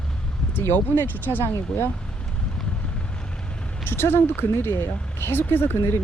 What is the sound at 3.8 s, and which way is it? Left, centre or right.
Speech, left.